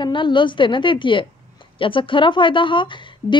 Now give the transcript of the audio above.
लस देण्यात येते. याचा खरा फायदा हा.